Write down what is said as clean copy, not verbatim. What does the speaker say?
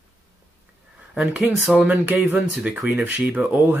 And King Solomon gave unto the queen of Sheba all